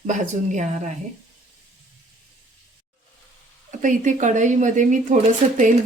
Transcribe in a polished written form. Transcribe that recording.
भाजून घेणार आहे. आता इथे कढईमध्ये मी थोडंसं तेल.